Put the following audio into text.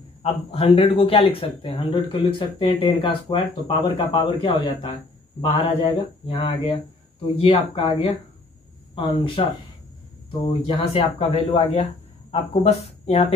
अब 100 को क्या लिख सकते हैं, 100 को लिख सकते हैं 10 का स्क्वायर, तो पावर का पावर क्या हो जाता है, बाहर आ जाएगा, यहाँ आ गया, तो ये आपका आ गया आंसर। तो यहाँ से आपका वैल्यू आ गया। आपको बस यहाँ पे।